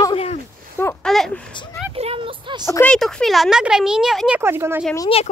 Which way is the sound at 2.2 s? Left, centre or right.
Right.